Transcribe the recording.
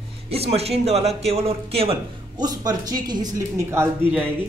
इस मशीन द्वारा केवल और केवल उस पर्ची की ही स्लिप निकाल दी जाएगी।